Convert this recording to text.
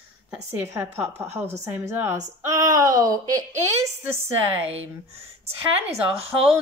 Let's see if her part, part, whole is the same as ours. Oh, it is the same. 10 is our whole